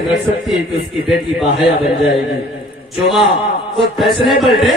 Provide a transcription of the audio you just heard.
रख सकती है कि उसकी बेटी बाहया बन जाएगी। जो माँ खुद फैशनेबल ड्रेस।